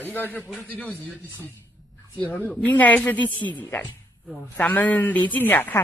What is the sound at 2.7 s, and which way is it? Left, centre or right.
Speech, left.